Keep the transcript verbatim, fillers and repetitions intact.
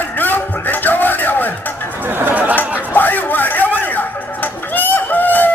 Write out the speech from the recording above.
निळू फुलेच्या वाड्यावर, बाई वाड्यावर या.